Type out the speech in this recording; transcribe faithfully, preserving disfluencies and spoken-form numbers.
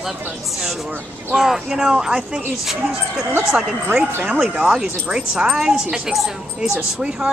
Love bug. So Sure. Well, yeah. you know, I think he's he's looks like a great family dog. He's a great size. He's a, I think so. He's a sweetheart.